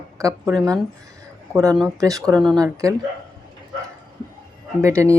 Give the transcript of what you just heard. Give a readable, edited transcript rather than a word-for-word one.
Cup পরিমাণ কোরানো, press করানো নারকেল বেটে নিয়ে।